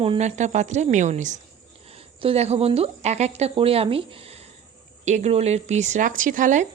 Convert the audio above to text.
অন্য একটা পাত্রে মেয়োনিজ। তো দেখো বন্ধু, এক একটা করে আমি এগ রোলের পিস রাখছি থালায়।